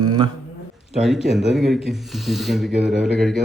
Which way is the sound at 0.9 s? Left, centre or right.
Centre.